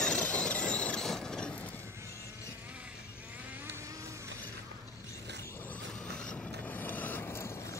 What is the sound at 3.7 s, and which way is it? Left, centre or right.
Vehicle, right.